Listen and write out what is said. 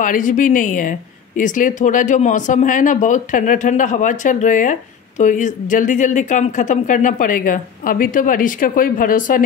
बारिश भी नहीं है, इसलिए थोड़ा जो मौसम है ना बहुत ठंडा ठंडा हवा चल रही है, तो इस जल्दी जल्दी काम ख़त्म करना पड़ेगा। अभी तो बारिश का कोई भरोसा नहीं।